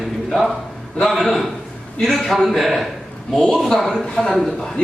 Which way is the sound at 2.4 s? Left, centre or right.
Centre.